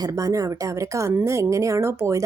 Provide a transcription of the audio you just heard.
മെഹർബാനാവട്ടെ, അവരൊക്കെ അന്ന് എങ്ങനെയാണോ പോയത്.